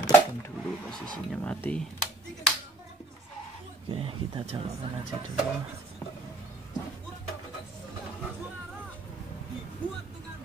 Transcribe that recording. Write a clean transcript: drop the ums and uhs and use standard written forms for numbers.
Matikan dulu, posisinya mati. Oke, kita colokkan aja dulu.